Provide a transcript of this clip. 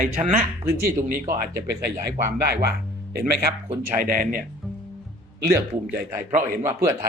ชนะพื้นที่ตรงนี้ก็อาจจะไปขยายความได้ว่า เห็นไหมครับ คนชายแดนเนี่ย เลือกภูมิใจไทย เพราะเห็นว่าเพื่อไทย